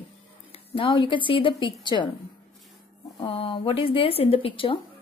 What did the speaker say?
Now you can see the picture. What is this in the picture?